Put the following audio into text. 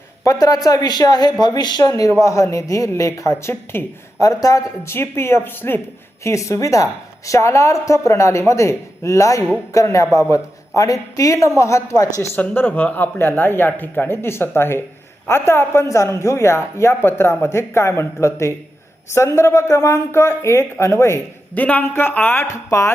पत्राचा विषय आहे भविष्य निर्वाह निधी लेखा चिठ्ठी अर्थात GPF slip ही सुविधा शालार्थ प्रणालीमध्ये लाईव्ह करण्याबाबत आणि तीन महत्त्वाचे संदर्भ आपल्याला या ठिकाणी दिसत आहे. आता आपण जाणून घेऊया या पत्रामध्ये काय म्हटलं ते. संदर्भ क्रमांक 1 अन्वये दिनांक 8/5.